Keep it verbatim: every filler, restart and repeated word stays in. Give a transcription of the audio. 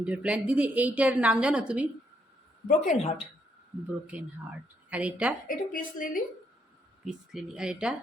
Plant. দিদি, এইটার নাম জানো তুমি? Broken heart. Broken heart. আর এটা? এটা piece lily. Peace lily. আর এটা?